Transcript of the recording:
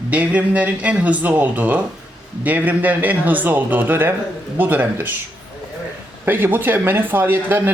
Devrimlerin en hızlı olduğu dönem bu dönemdir. Peki bu TBMM'nin faaliyetler